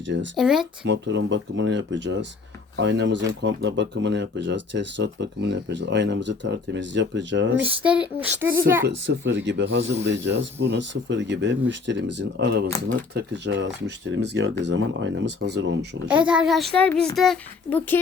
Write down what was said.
Evet. Motorun bakımını yapacağız. Aynamızın komple bakımını yapacağız. Tesisat bakımını yapacağız. Aynamızı tertemiz yapacağız. Müşteri Sıfır, sıfır gibi hazırlayacağız. Bunu sıfır gibi müşterimizin arabasına takacağız. Müşterimiz geldiği zaman aynamız hazır olmuş olacak. Evet arkadaşlar, biz de bu.